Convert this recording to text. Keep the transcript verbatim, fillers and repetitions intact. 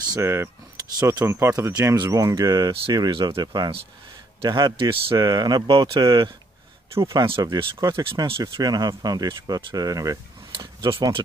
Uh, Sutton, part of the James Wong uh, series of the plants. They had this, uh, and I bought uh, two plants of this, quite expensive, three and a half pound each, but uh, anyway, just wanted.